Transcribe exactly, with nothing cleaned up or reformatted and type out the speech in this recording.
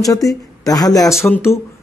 ତାହେଲେ ଆସନ୍ତୁ।